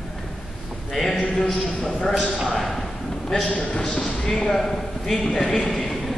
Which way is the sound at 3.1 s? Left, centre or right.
Centre.